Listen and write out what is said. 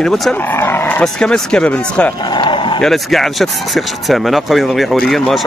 Bu ttaman? Ma sekka bab-nnes, xa. Yallah, sgaɛed, ca tseqsiɣ x ttaman. Aqa win iḥuriyen, ma ca